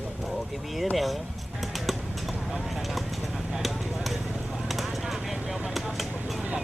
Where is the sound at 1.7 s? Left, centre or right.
Centre.